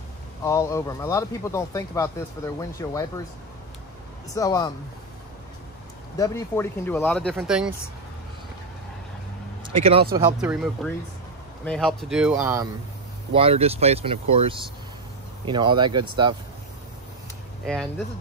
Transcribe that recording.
all over them. A lot of people don't think about this for their windshield wipers. So WD-40 can do a lot of different things. It can also help to remove grease. It may help to do water displacement, of course, you know, all that good stuff. And this is